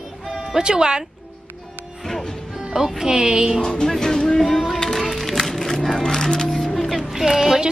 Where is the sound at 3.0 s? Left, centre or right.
Right.